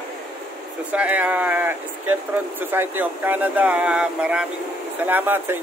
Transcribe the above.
Skeletron Society of Canada, maraming salamat sa